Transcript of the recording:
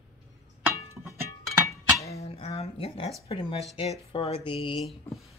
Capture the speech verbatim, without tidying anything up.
And um, yeah, that's pretty much it for the